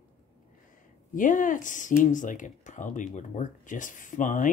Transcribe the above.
Yeah, it seems like it probably would work just fine.